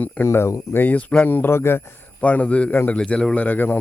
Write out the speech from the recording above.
ഉണ്ടാവും. ഈ സ്പ്ലെൻഡറൊക്കെ പണിത് കണ്ടില്ലേ, ചില പിള്ളേരൊക്കെ.